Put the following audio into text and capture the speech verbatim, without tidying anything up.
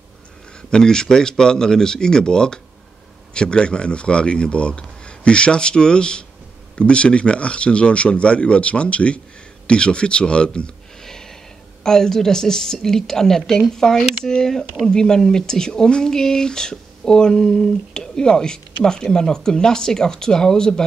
Meine Gesprächspartnerin ist Ingeborg. Ich habe gleich mal eine Frage, Ingeborg. Wie schaffst du es, du bist ja nicht mehr achtzehn, sondern schon weit über zwanzig, dich so fit zu halten? Also das ist, liegt an der Denkweise und wie man mit sich umgeht. Und ja, ich mache immer noch Gymnastik, auch zu Hause bei